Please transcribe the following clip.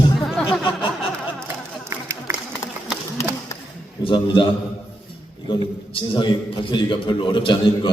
감사합니다. 이거는 진상이 밝혀지기가 별로 어렵지 않은 것.